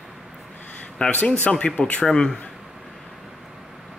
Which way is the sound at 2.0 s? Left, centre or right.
Centre.